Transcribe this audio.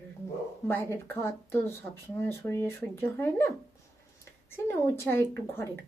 বাইরের খাবার তো সবসময় শরীরে সহ্য হয় না, সে ও চায় একটু ঘরের।